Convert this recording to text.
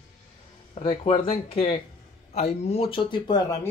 Recuerden que hay mucho tipo de herramientas.